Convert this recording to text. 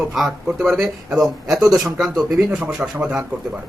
ভাগ করতে পারবে এবং এতদ সংক্রান্ত বিভিন্ন সমস্যার সমাধান করতে পারবে।